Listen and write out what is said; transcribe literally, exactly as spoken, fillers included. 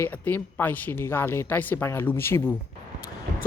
အသင်းပိုင်ရှင်တွေကလည်းတိုက်စစ်ပိုင်းကလူမရှိဘူး။